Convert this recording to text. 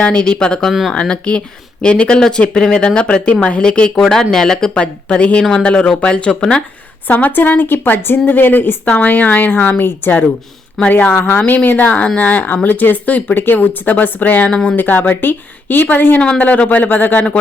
నిధి పథకం అనకి ఎన్నికల్లో చెప్పిన విధంగా ప్రతి మహిళకి కూడా నెలకు 1500 రూపాయల చొప్పున సంవత్సరానికి 18,000 ఇస్తామని ఆయన హామీ ఇచ్చారు. మరి ఆ హామీ మీద అమలు చేస్తూ ఇప్పటికే ఉచిత బస్సు ప్రయాణం ఉంది కాబట్టి ఈ 1500 రూపాయల పథకాన్ని కూడా.